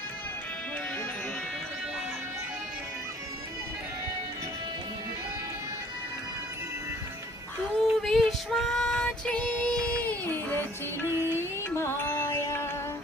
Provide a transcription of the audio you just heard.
तू विश्वाची रचिली माया.